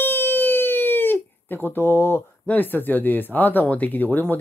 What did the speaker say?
ってこと。ナイス達也です。あなたもできる、俺も。